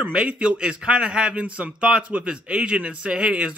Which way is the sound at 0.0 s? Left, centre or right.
Right.